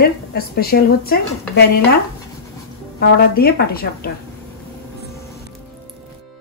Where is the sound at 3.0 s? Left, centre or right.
Left.